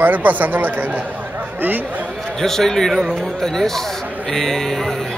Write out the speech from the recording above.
Pasando la caña. ¿Y? Yo soy Luis Rolón Montañez.